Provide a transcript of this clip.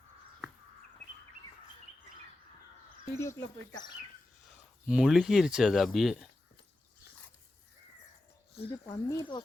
வீடியோக்குள்ள போயிட்டா. முழுகிருச்சு அது அப்படியே. இது பன்னீர்.